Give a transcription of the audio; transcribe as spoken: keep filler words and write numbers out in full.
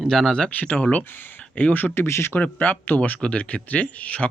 জানা যাক, সেটা হলো এই ওষুধটি বিশেষ করে প্রাপ্তবয়স্কদের ক্ষেত্রে।